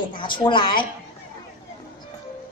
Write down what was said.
拿出来。